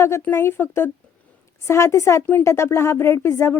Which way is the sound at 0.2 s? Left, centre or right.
Left.